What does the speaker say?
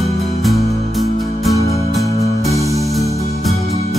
(no speech)